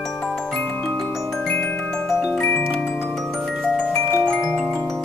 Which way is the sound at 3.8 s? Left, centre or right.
Centre.